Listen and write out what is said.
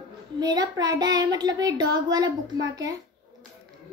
मेरा प्राडा है, मतलब ये डॉग वाला बुकमार्क है।